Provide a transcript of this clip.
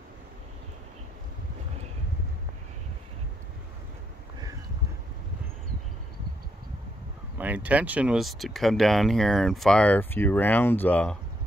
My intention was to come down here and fire a few rounds off.